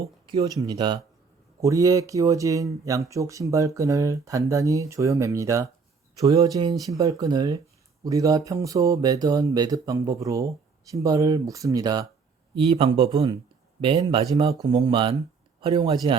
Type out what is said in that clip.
끼워줍니다. 고리에 끼워진 양쪽 신발끈을 단단히 조여맵니다. 조여진 신발끈을 우리가 평소 매던 매듭 방법으로 신발을 묶습니다. 이 방법은 맨 마지막 구멍만 활용하지